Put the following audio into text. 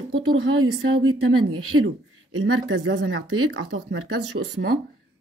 قطرها يساوي 8. حلو، المركز لازم يعطيك، أعطاك مركز شو اسمه؟